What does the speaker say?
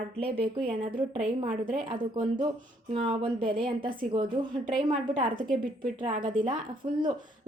ಮಾಡಲೇಬೇಕು. ಏನಾದರೂ ಟ್ರೈ ಮಾಡಿದ್ರೆ ಅದಕ್ಕೊಂದು ಒಂದು ಬೆಲೆ ಅಂತ ಸಿಗೋದು. ಟ್ರೈ ಮಾಡಿಬಿಟ್ಟು ಅರ್ಧಕ್ಕೆ ಬಿಟ್ಬಿಟ್ರೆ ಆಗೋದಿಲ್ಲ. ಫುಲ್ಲು.